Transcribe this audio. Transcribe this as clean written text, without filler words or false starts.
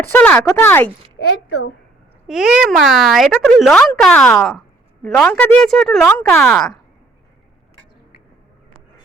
ছোলা কোথায়? এই তো। এ মা, এটা তো লঙ্কা, লঙ্কা দিয়েছে, এটা লঙ্কা।